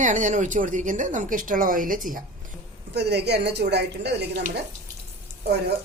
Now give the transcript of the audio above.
ഞാൻ ഒഴിച്ചു കൊടുത്തിരിക്കുന്നത്. നമുക്ക് ഇഷ്ടമുള്ള ഓയിൽ ചെയ്യാം. അപ്പോൾ ഇതിലേക്ക് എണ്ണ ചൂടായിട്ടുണ്ട്. അതിലേക്ക് നമ്മുടെ ഓരോ